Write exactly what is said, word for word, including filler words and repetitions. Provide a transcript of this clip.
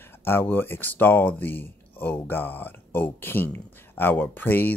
I will extol thee, O God, O King. I will praise.